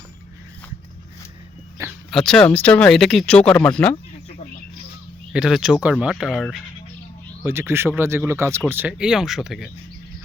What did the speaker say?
আচ্ছা মিস্টার ভাই, এটা কি চৌকার মাঠ না? এটা হচ্ছে চৌকার মাঠ। আর ওই যে কৃষকরা যেগুলো কাজ করছে এই অংশ থেকে।